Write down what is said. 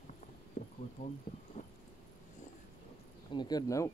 To clip on. And a good note.